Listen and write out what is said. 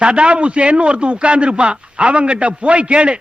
Saddam Hussein ஒருத்தன் உட்கார்ந்து இருப்பான், அவங்கிட்ட போய் கேளு.